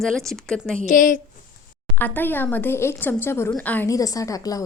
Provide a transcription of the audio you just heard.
चिपकत नाही. आता यामध्ये 1 चमचा भरून आळणी रसा टाकला होता.